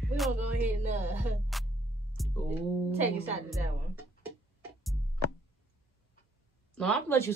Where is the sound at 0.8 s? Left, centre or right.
Centre.